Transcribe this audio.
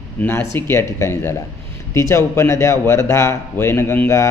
नाशिक या ठिकाणी झाला. तिच्या उपनद्या वर्धा, वैनगंगा.